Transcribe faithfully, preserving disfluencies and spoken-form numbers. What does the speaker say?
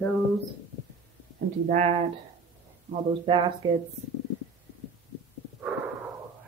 Those, empty that, all those baskets.